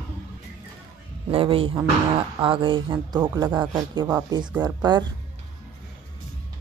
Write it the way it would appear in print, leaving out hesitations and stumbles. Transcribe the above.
ले भाई, हम आ गए हैं धोख लगा करके वापस घर पर।